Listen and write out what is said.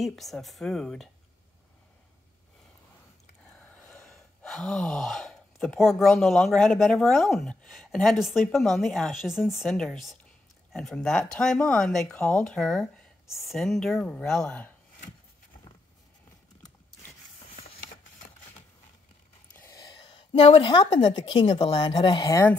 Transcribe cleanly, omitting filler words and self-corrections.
Heaps of food. Oh, the poor girl no longer had a bed of her own and had to sleep among the ashes and cinders. And from that time on, they called her Cinderella. Now it happened that the king of the land had a handsome